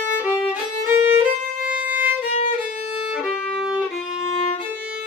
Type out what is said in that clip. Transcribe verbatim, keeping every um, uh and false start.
(no speech)